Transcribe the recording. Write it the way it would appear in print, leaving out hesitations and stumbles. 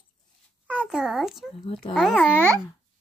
What